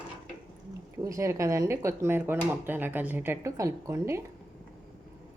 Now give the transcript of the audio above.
చూసారు కదండి, కొత్తిమీర కూడా మొత్తం ఇలా కలిసేటట్టు కలుపుకోండి.